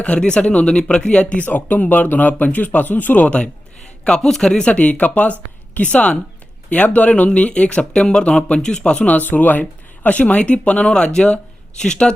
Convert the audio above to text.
खरेदीसाठी नोंदणी प्रक्रिया 30 ऑक्टोबर 2025पासून सुरू होत आहे. कापूस खरेदीसाठी कपास किसान ॲपद्वारे नोंदणी 1 सप्टेंबर 2025पासूनच सुरू आहे, अशी माहिती पणन व राज्य शिष्टाचार.